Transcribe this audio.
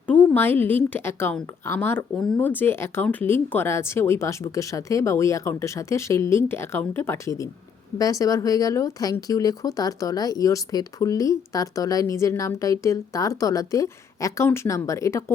To my linked account, আমার অন্য যে অ্যাকাউন্ট লিঙ্ক করা আছে ওই পাসবুকের সাথে বা ওই অ্যাকাউন্টের সাথে, সেই লিঙ্কড অ্যাকাউন্টে পাঠিয়ে দিন। ব্যাস, এবার হয়ে গেল। Thank you লেখো, তার তলায় ইয়োর্স ফেথফুললি, তার তলায় নিজের নাম, টাইটেল, তার তলাতে অ্যাকাউন্ট নাম্বার। এটা।